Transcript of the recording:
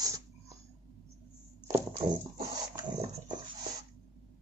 (no speech)